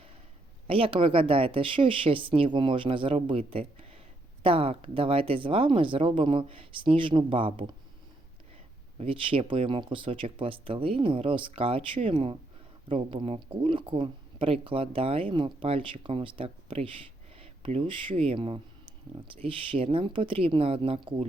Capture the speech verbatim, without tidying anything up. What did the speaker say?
А як ви гадаєте, що ще з снігу можна зробити? Так, давайте з вами зробимо сніжну бабу. Відщепуємо кусочок пластилину, розкачуємо, робимо кульку, прикладаємо, пальчиком ось так приплющуємо. От. І ще нам потрібна одна кулька.